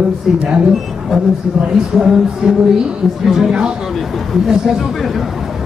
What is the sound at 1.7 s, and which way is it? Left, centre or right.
Speech, centre.